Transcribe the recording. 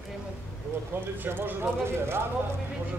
Prvo, kondicija može da bude radna, može.